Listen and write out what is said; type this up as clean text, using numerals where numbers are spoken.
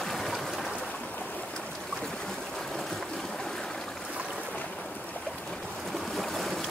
(no speech)